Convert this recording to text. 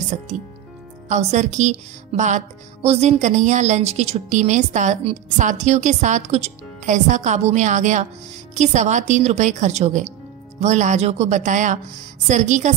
सकती। अवसर की बात, उस दिन कन्हैया लंच की छुट्टी में साथियों के साथ कुछ ऐसा काबू में आ गया कि 3.25 रुपए खर्च हो गए। वह लाजो को बताया, सरगी का।